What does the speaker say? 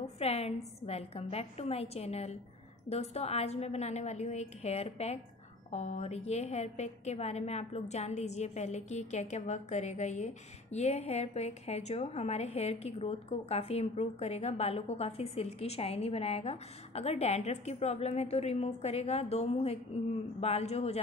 Friends, welcome back to my channel. दोस्तों, आज मैं बनाने वाली हूँ एक हेयर पैक और ये हेयर पैक के बारे में आप लोग जान लीजिए पहले कि ये क्या क्या वर्क करेगा। ये हेयर पैक है जो हमारे हेयर की ग्रोथ को काफ़ी इम्प्रूव करेगा, बालों को काफ़ी सिल्की शाइनी बनाएगा। अगर डैंड्रफ की प्रॉब्लम है तो रिमूव करेगा, दो मुँह बाल जो हो जाते।